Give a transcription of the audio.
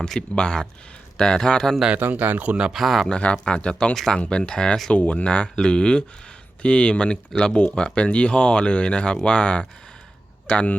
30 บาท แต่ถ้าท่านใดต้องการคุณภาพนะครับ อาจจะต้องสั่งเป็นแท้ศูนย์นะ หรือ ที่มันระบุเป็นยี่ห้อเลยนะครับว่า กัน